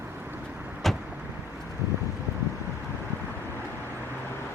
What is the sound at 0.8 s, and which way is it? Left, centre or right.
Vehicle, centre.